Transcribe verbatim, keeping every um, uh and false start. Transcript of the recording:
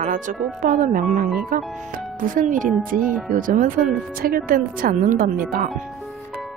안아주고 뽀뽀하던 명명이가 무슨 일인지 요즘은 손에서 책을 떼놓지 않는답니다.